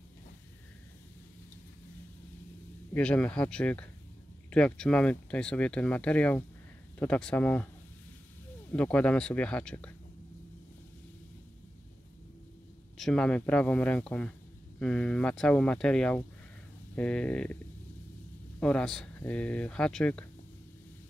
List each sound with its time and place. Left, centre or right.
2.9 s speech: centre
8.7 s speech: centre
12.9 s speech: centre
18.6 s speech: centre